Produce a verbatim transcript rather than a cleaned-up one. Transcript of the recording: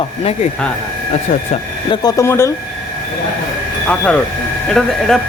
নাকি? হ্যাঁ হ্যাঁ। আচ্ছা আচ্ছা, এটা কত মডেল? আঠারো। এটা এটা।